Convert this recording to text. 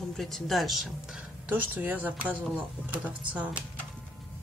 Смотрите дальше. То, что я заказывала у продавца.